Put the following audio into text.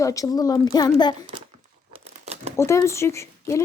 Açıldı lan bir anda. Otobüsçük. Gelin.